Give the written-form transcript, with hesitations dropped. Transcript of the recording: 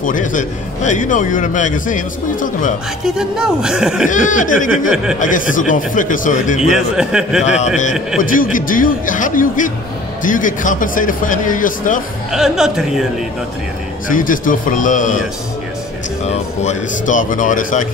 Fort Hare said, "Hey, you know you're in a magazine." I said, "What are you talking about?" I didn't know. Yeah, I didn't give you. I guess it's going to flicker, so it didn't. Yes. Nah, man. But do you get compensated for any of your stuff? Not really, not really. No. So you just do it for the love? Yes. Oh boy, this starving artist. I